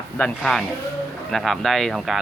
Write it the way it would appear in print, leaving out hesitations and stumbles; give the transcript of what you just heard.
ด้านข้างเนี่ย นะครับได้ทำการ